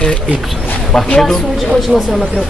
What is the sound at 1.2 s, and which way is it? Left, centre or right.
Speech, centre.